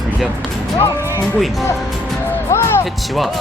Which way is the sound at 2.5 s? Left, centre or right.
Left.